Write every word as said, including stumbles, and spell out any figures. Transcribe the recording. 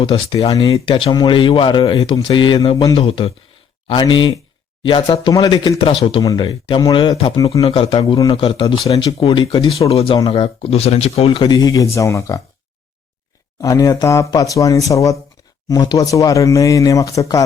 होत असते आणि त्याच्यामुळेही वारं हे तुमचं येणं बंद होतं आणि याचा तुम्हाला देखील त्रास होतो मंडळी. त्यामुळे थापणूक न करता, गुरु न करता दुसऱ्यांची कोडी कधी सोडवत जाऊ नका, दुसऱ्यांची कौल कधीही घेत जाऊ नका. आणि आता पाचवा आणि सर्वात महत्वाचं वारं न येण्यामागचं कारण.